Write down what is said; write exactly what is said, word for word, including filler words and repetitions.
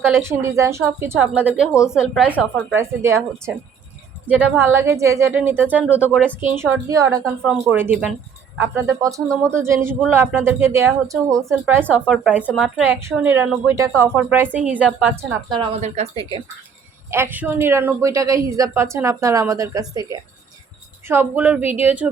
Collection, design সব কিছু আপনাদেরকে wholesale price, offer প্রাইসে দেওয়া হচ্ছে। যেটা ভালো লাগে, যে যেটা নিতে চান, দ্রুত করে স্ক্রিনশট দিয়ে অর্ডার কনফার্ম করে দিবেন। আপনাদের পছন্দ মতো জিনিসগুলো আপনাদেরকে দেওয়া হচ্ছে wholesale price, offer প্রাইসে। মাত্র একশো নিরানব্বই টাকা অফার প্রাইসে হিজাব পাচ্ছেন আপনারা আমাদের কাছ থেকে। একশো নিরানব্বই টাকায় হিজাব পাচ্ছেন আপনারা আমাদের কাছ থেকে। সবগুলোর ভিডিও ছবি।